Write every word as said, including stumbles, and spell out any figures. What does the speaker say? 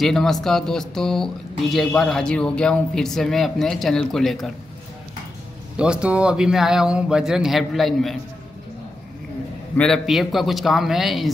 जी नमस्कार दोस्तों, लीजिए एक बार हाजिर हो गया हूँ फिर से मैं अपने चैनल को लेकर। दोस्तों अभी मैं आया हूँ बजरंग हेल्पलाइन में, मेरा पीएफ का कुछ काम है।